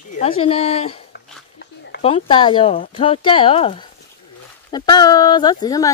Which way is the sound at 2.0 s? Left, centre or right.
Left.